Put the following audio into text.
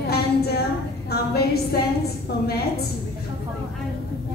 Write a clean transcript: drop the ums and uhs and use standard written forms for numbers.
And I'm very thanks for Matt.